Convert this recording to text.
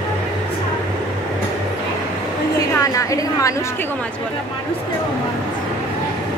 না, এটাকে মানুষ খেগো মাছ বলে। মানুষ খেগো মাছ।